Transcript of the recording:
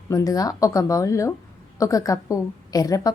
ముందుగా ఒక బౌల్లో ఒక కప్పు ఎర్రపప్పు.